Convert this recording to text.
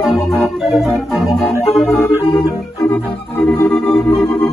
(no speech)